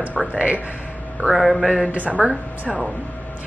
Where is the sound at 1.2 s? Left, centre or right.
Centre.